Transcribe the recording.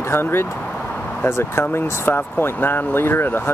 800 has a Cummins 5.9 liter at